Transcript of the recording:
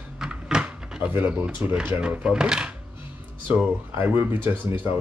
Available to the general public. So I will be testing it out.